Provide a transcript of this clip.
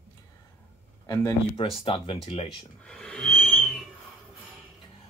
And then you press start ventilation.